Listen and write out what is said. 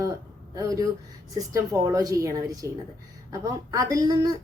ഒരു system follow ചെയ്യുകയാണ് അവർ ചെയ്യുന്നത്. അപ്പം അതിൽ നിന്ന്